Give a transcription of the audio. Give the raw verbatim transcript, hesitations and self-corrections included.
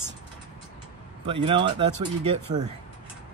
But you know what? That's what you get for